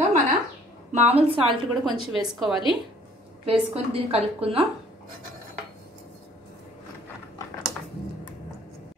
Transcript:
మన మామూలు సాల్ట్ కూడా కొంచెం వేసుకోవాలి. వేసుకొని దీన్ని కలుపుకుందాం.